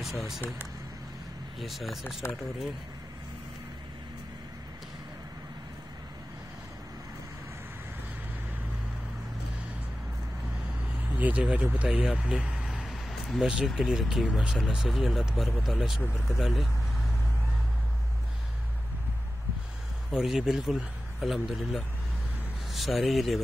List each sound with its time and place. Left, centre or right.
0.0 s speech: centre
1.6 s speech: centre
11.1 s speech: centre
20.1 s speech: centre
22.7 s speech: centre